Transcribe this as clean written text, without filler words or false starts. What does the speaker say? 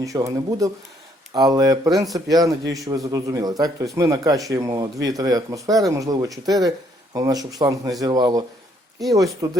Нічого не буду. Але принцип, я надію, що ви зрозуміли. Так? Тобто ми накачуємо 2-3 атмосфери, можливо 4, головне, щоб шланг не зірвало. І ось туди.